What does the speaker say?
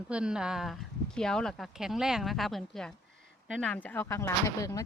เพิ่น เขียวแล้วก็แข็งแรงนะคะเพื่อนๆ แล้วน้ำจะเอาข้างหลังให้เบิ่งนะ